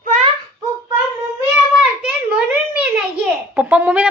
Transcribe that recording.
पप्पा मम्मीला मारते म्हणून मी नाही घेत. पप्पा मम्मीला.